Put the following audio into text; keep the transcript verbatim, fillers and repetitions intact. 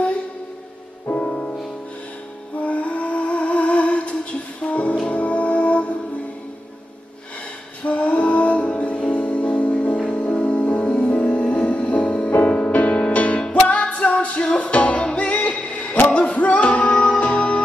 Why don't you follow me? Follow me. Why don't you follow me on the road?